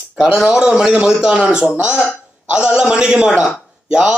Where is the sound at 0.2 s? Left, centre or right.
Centre.